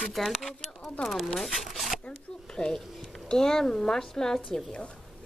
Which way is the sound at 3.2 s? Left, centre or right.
Centre.